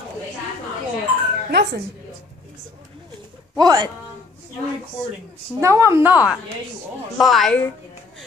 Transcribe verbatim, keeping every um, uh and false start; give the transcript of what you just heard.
Nothing. What? You're recording. No, I'm not. Yeah, you are. Liar.